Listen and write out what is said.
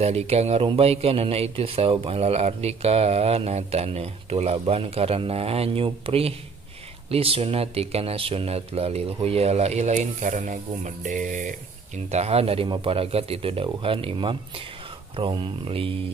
Dalika ngarumbaikanana itu saub alal ardi kana taneuh tulaban karena nyuprih li sunati kana sunat lalil huyala ilain karena gumede. Intaha dari maparagat itu dauhan Imam Romli.